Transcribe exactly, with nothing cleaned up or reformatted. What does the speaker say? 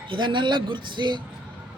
ಇದನ್ನೆಲ್ಲ ಗುರುತಿಸಿ.